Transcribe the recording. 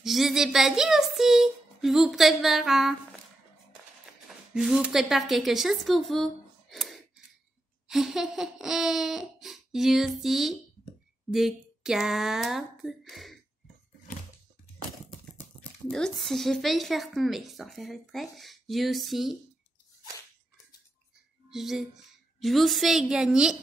Je vous ai pas dit aussi. Je vous prépare quelque chose pour vous. J'ai aussi des cartes. D'autres, j'ai failli faire tomber sans faire exprès. J'ai aussi... Je vous fais gagner.